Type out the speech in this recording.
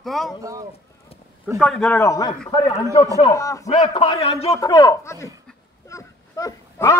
끝까지 내려가. 왜 팔이 안 접혀? 왜 팔이 안 접혀?